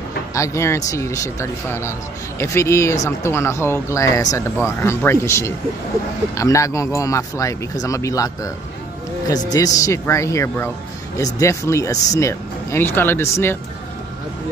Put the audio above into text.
I guarantee you this shit $35. If it is, I'm throwing a whole glass at the bar. I'm breaking shit. I'm not gonna go on my flight because I'm gonna be locked up. Because this shit right here, bro, is definitely a snip. And you call it a snip?